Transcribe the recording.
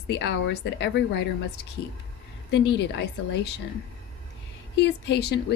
The hours that every writer must keep, the needed isolation. He is patient with.